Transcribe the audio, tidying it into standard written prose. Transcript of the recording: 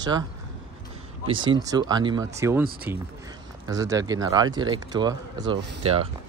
Bis hin zu Animationsteam. Also der Generaldirektor, also der